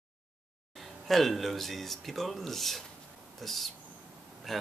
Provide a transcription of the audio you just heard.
Hello, these peoples. This past